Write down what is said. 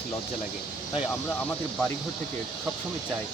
লজ্জা লাগে। তাই আমরা আমাদের বাড়িঘর থেকে সবসময় চাই।